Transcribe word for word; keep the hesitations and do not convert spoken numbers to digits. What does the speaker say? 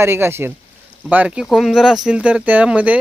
बारीक असेल, बारकी कोंब जर असेल तर त्यामध्ये.